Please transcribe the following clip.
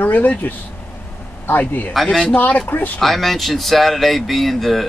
A religious idea. It's not a Christian. I mentioned Saturday being the